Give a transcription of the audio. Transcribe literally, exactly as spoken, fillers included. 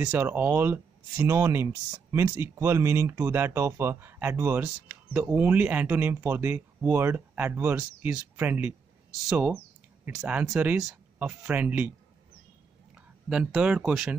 These are all synonyms, means equal meaning to that of uh, adverse. The only antonym for the word adverse is friendly. So its answer is a friendly. Then third question.